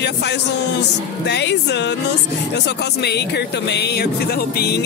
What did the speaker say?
Já faz uns 10 anos, eu sou cosmaker também, eu que fiz a roupinha.